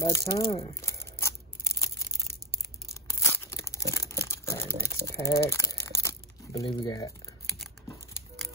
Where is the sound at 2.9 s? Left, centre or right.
Centre.